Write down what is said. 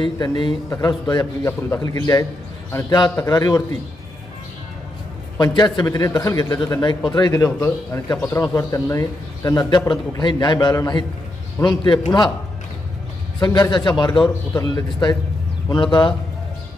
त्यांनी तक्रारसुद्धा यापूर्वी दाखल केली आहेत आणि त्या तक्रारीवरती पंचायत समितीने दखल घेतल्याचं त्यांना एक पत्रही दिलं होतं आणि त्या पत्रानुसार त्यांना अद्यापर्यंत कुठलाही न्याय मिळाला नाहीत, म्हणून ते पुन्हा संघर्षाच्या मार्गावर उतरलेले दिसत आहेत. म्हणून आता.